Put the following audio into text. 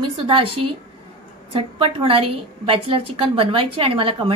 तुम्ही सुद्धा अशी झटपट होणारी बॅचलर चिकन बनवायची आणि मला कमेंट.